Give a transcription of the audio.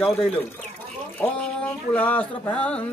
जाओ दे लो। ओम पुलास्त्र।